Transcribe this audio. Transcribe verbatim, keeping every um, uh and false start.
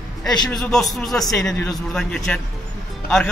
Eşimizi dostumuzu da seyrediyoruz buradan geçen.